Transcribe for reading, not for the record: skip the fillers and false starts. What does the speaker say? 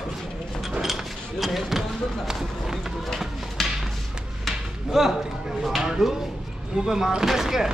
मुंह पे मार दे इसके।